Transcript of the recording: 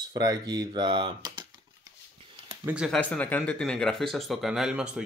σφραγίδα. Μην ξεχάσετε να κάνετε την εγγραφή σας στο κανάλι μας στο